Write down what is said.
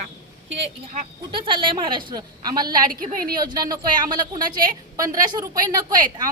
हे हा कुठं चाललंय महाराष्ट्र? आम्हाला लाडकी बहीण योजना नकोय, आम्हाला कुणाचे 1500 रुपये नको आहेत.